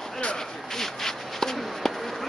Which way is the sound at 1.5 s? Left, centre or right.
Centre.